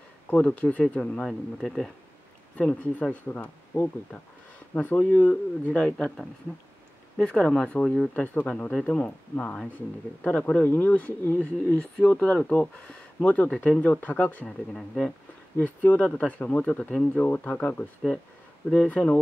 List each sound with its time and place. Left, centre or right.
0.3 s speech: left
1.2 s speech: centre
2.5 s speech: left
3.7 s speech: left
4.7 s speech: left
7.2 s speech: centre
8.1 s speech: left
14.7 s speech: centre
15.6 s speech: left